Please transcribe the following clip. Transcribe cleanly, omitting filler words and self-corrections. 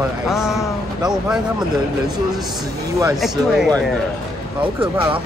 IG，然后我发现他们的人数是11万、12万的，好可怕。然后。